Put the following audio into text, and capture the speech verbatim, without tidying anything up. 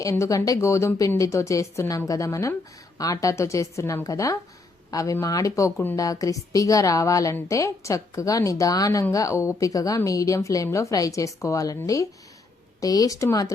ఎందుకంటే గోధుమ పిండితో చేస్తున్నాం కదా మనం, ఆటాతో చేస్తున్నాం కదా. అవి మాడిపోకుండా క్రిస్పీగా రావాలంటే చక్కగా నిదానంగా ఓపికగా మీడియం ఫ్లేమ్లో ఫ్రై చేసుకోవాలండి. టేస్ట్ మాత్రం.